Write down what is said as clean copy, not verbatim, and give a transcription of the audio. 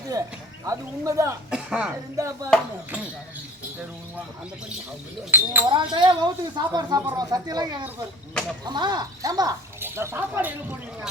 அது உண்மைதான். இருந்தா பாருங்க. நீ ஒரு ஆள் தான் வகுத்துக்கு சாப்பாடு சாப்பிட்றோம், சத்தியெல்லாம் கேட்கற பாரு. ஆமா, ஏம்பா இந்த சாப்பாடு எங்க போடுவீங்க?